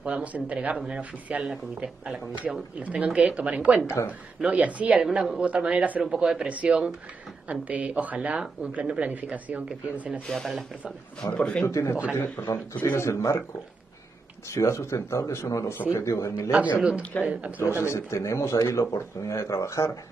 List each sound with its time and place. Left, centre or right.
0.0 s a man's voice: right
3.8 s a man's voice: left
4.4 s a man's voice: centre
5.0 s speech: centre
5.4 s a man's voice: centre
11.3 s speech: centre
11.6 s a man's voice: left
14.5 s speech: left
17.2 s a man's voice: centre
17.8 s speech: left